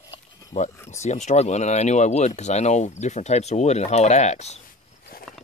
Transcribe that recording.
But see, I'm struggling, and I knew I would because I know different types of wood and how it acts.